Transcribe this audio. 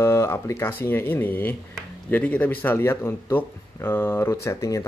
Aplikasinya ini, jadi kita bisa lihat untuk root settingnya.